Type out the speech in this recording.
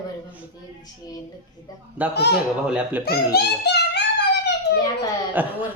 बरं भावली ते एक दिवशी नक्की दाखव. दाखवू काय ग बाहुले आपल्या फॅमिलीला? लय आता वर.